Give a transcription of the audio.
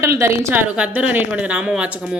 ధరించారు. ఖద్దరు అనేటువంటిది నామవాచకము.